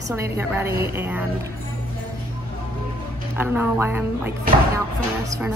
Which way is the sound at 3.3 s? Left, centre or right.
Centre.